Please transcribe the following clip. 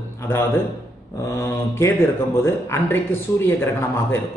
அதாவது கேது இருக்கும்போது அன்றைக்கு சூரிய கிரகணமாக இருக்கும்.